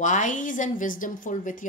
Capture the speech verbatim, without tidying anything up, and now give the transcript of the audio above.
Wise and wisdomful with your.